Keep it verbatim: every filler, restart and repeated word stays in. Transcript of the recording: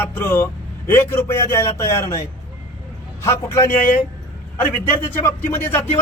मात्र एक रुपया द्यायला तयार नाहीत. हा कुठला न्याय आहे? अरे, विद्यार्थ्याच्या बाबतीमध्ये जातीवाद.